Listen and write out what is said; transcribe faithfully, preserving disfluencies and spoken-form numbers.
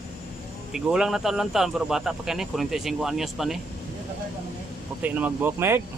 Tigulang na taon lang taon pero bata pa kani, forty-five anyos pa ni. Puti na magbuhok, Meg.